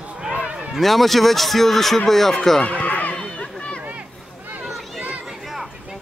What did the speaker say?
Нямаше вече сила за шут, бе, Явка.